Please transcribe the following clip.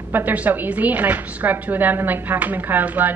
But they're so easy, and I just grab two of them and like pack them in Kyle's lunch.